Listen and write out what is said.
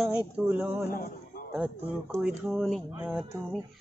নাই তুলনা, তাতোকৈ ধুনীয়া তুমি।